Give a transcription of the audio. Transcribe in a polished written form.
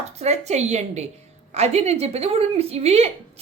Subscribe చెయ్యండి. అది నేను చెప్పేది. ఇప్పుడు ఇవి.